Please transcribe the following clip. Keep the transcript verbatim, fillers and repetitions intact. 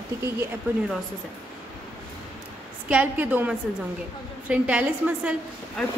ठीक है, ये एपोन्यूरोसिस है। स्कैल्प के दो मसल्स होंगे, फ्रंटेलिस मसल और।